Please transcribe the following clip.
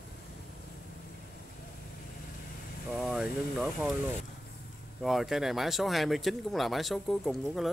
Rồi ngưng nổi phôi luôn. Rồi cây này mã số 29 cũng là mã số cuối cùng của cái lứa.